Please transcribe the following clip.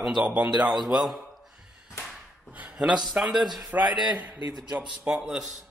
One's all bonded out as well. And as standard, Friday, leave the job spotless.